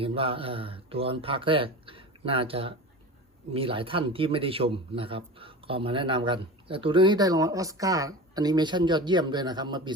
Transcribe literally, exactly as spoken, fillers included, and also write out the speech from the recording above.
เห็นว่าเอ่อตัวภาคแรกน่าจะ มีหลายท่านที่ไม่ได้ชมนะครับ ก็มาแนะนำกันแต่ตัวเรื่องนี้ได้รางวัลออสการ์แอนิเมชันยอดเยี่ยมด้วยนะครับเมื่อปี